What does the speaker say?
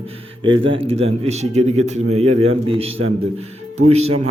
evden giden eşi geri getirmeye yarayan bir işlemdir. Bu işlem